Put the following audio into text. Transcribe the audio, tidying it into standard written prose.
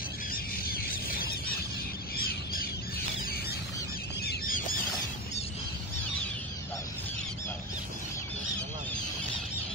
(no speech)